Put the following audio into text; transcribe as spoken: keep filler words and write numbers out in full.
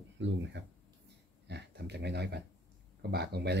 ลูกนะครับ อ่ะทำจากน้อยๆก่อน ก็บากลงไป